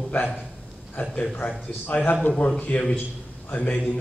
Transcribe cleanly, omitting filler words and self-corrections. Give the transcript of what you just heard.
Back at their practice. I have a work here which I made in